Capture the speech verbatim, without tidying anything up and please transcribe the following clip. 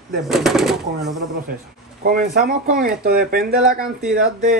Después seguimos con el otro proceso. Comenzamos con esto, depende de la cantidad de